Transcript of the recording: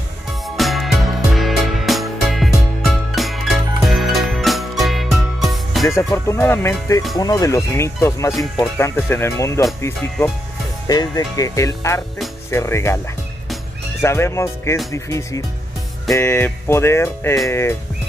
Desafortunadamente, uno de los mitos más importantes en el mundo artístico es de que el arte se regala. Sabemos que es difícil poder